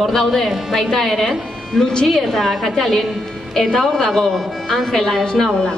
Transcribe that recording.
Hor daude baita ere, Lutxi eta Kattalin, eta hor dago Angela Esnaola.